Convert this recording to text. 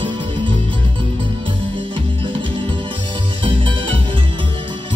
(no speech)